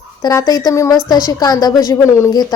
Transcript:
तर आता इथं मी मस्त अशी कांदा भजी बनवून घेत.